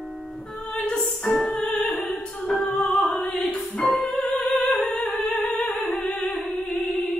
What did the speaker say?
And stepped like flame.